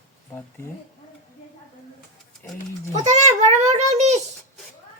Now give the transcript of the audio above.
বাদ দিয়ে এই যে। প্রথমে বড় বড় নিস।